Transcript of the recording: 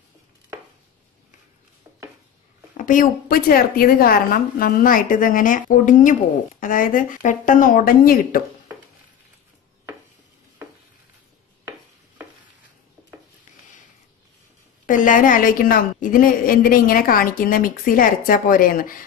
അപ്പൊ ഈ ഉപ്പ് ചേർത്തിയത് കാരണം നന്നായിട്ട് ഇതങ്ങനെ പൊടിഞ്ഞു പോവും, അതായത് പെട്ടെന്ന് ഉടഞ്ഞു കിട്ടും. ഇപ്പൊ എല്ലാവരും ആലോചിക്കണ്ടാവും ഇതിന് എന്തിനാ ഇങ്ങനെ കാണിക്കുന്ന, മിക്സിയിൽ അരച്ചാ പോരെയെന്ന്.